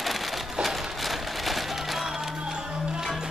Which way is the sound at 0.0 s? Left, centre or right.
Centre.